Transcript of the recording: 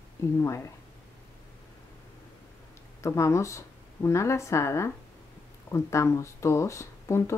Y 9. Tomamos una lazada, contamos 2 puntos.